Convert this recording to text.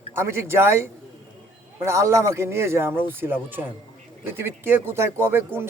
আমি ঠিক যাই, মানে আল্লাহ আমাকে নিয়ে যায়, আমরা উসিলা, বুঝছেন? পৃথিবীর কে কোথায় কবে কোন।